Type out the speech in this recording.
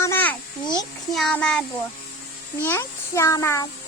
Mükemmel. Mükemmel bu. Mükemmel.